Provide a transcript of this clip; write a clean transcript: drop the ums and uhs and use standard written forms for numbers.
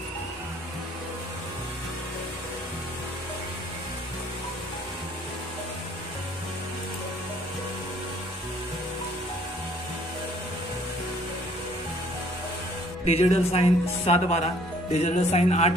Digital sign 7/12, digital sign 8.